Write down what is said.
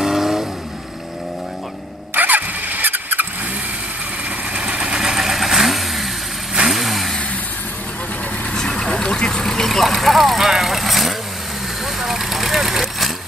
落ち着く音だね。はい。